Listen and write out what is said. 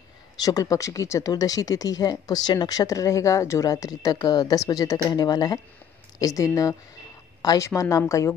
शुक्ल पक्ष की चतुर्दशी तिथि है। पुष्य नक्षत्र रहेगा जो रात्रि तक 10 बजे तक रहने वाला है। इस दिन आयुष्मान नाम का योग।